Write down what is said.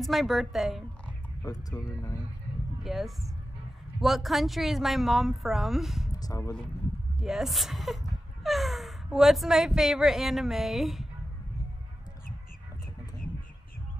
It's my birthday? October 9th. Yes. What country is my mom from? Salvador. Yes. What's my favorite anime? Attack on Titan.